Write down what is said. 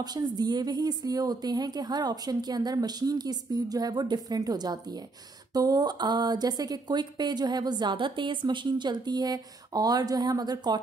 Options दिए हुए ही इसलिए होते हैं कि हर ऑप्शन के अंदर मशीन की स्पीड जो है वो डिफरेंट हो जाती है। तो जैसे कि क्विक पे जो है वो ज़्यादा तेज़ मशीन चलती है और जो है हम अगर।